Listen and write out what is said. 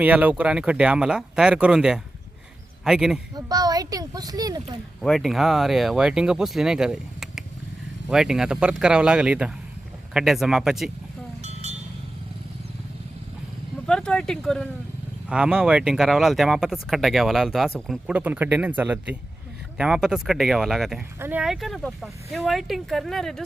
या लवकर आणि खड्डे आम्हाला तयार करून द्या, आहे की नाही? पप्पा, वाईटिंग पुसली ना पण. वायटिंग, हा, अरे वायटिंग पुसली नाही का रे? वायटिंग आता परत करावं लागेल इथं खड्ड्याचं मापाची. मग परत वायटिंग करून. हा, मग वायटिंग करावं लागेल, त्या मापातच खड्डा घ्यावा लागेल. तो असं कुठं पण खड्डे नाही चालत ते, त्या मापातच खड्डे घ्यावा लागत आहे. आणि ऐका ना पप्पा, हे वायटिंग करणार आहे.